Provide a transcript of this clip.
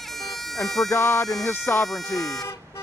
and for God and His sovereignty.